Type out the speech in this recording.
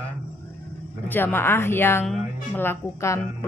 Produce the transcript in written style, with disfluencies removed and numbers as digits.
jamaah yang melakukan.